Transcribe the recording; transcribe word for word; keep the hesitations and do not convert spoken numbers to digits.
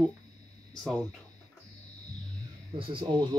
Sound. Das ist auch so.